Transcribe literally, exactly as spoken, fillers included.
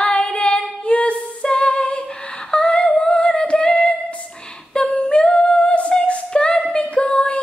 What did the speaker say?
And you say, I wanna dance. The music's got me going.